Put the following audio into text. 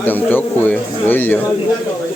એકદમ ચોખ્ખું છે, જોઈ લ્યો.